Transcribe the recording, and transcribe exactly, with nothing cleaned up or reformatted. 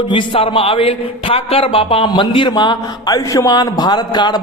વિસ્તારમાં આવેલ ઠાકર બાપા મંદિરમાં આયુષ્યમાન ભારત કાર્ડ.